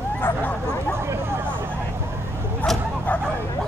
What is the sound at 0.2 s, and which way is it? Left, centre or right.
Bow-wow, left.